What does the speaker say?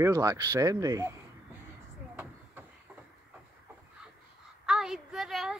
Feels like 70. I'm gonna.